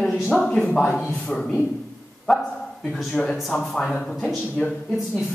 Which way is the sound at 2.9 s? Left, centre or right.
Centre.